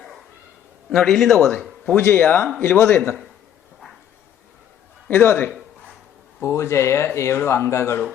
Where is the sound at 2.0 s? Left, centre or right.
Left.